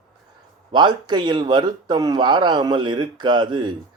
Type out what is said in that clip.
வாழ்க்கையில் வருத்தம் வாராமல் இருக்காது.